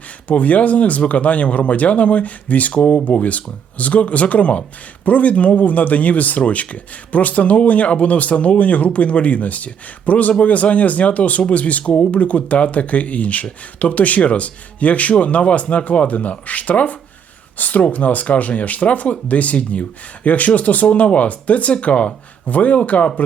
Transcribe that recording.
пов'язаних з виконанням громадянами військового обов'язку. Зокрема, про відмову в наданні відстрочки, про встановлення або невстановлення групи інвалідності, про зобов'язання зняти особу з військового обліку та таке інше. Тобто, ще раз, якщо на вас накладено штраф, строк на оскарження штрафу 10 днів. Якщо стосовно вас ТЦК, ВЛК.